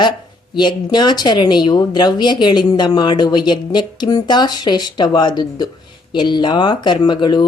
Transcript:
ಯಜ್ಞಾಚರಣೆಯು ದ್ರವ್ಯಗಳಿಂದ ಮಾಡುವ ಯಜ್ಞಕ್ಕಿಂತ ಶ್ರೇಷ್ಠವಾದುದು. ಎಲ್ಲ ಕರ್ಮಗಳು.